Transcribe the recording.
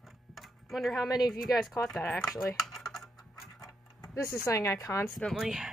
Wonder how many of you guys caught that, actually. This is something I constantly